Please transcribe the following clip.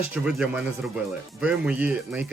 Що ви для мене зробили. Ви мої найкращі.